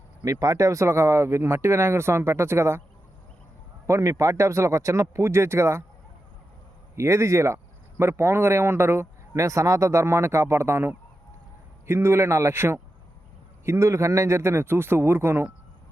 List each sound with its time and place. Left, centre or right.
0.3 s speech: right
3.8 s speech: right
6.9 s speech: right